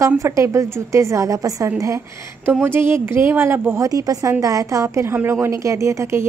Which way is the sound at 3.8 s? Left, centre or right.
Right.